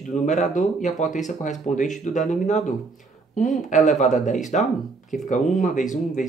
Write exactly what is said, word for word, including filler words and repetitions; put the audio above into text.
Do numerador e a potência correspondente do denominador. um elevado a dez dá um, porque fica um vezes um vezes